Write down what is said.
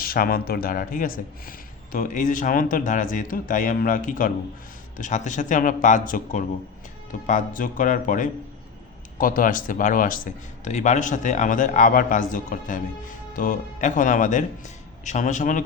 সামান্তর ধারা, ঠিক আছে? তো এই যে সামান্তর ধারা যেহেতু, তাই আমরা কি করব? তো সাথে সাথে আমরা 5 যোগ করব। তো 5 যোগ করার পরে কত আসছে? 12 আসছে। তো এই 12-র সাথে আমাদের আবার 5 যোগ করতে হবে। তো এখন আমাদের সমান সমান।